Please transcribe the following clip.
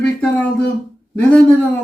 Bebekler aldım. Neler neler aldım.